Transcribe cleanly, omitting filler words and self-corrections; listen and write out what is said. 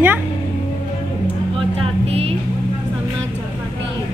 Ya? Ocati sama Javati.